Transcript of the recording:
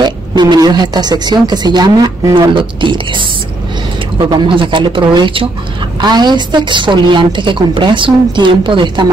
Bienvenidos a esta sección que se llama No lo tires. Hoy vamos a sacarle provecho a este exfoliante que compré hace un tiempo de esta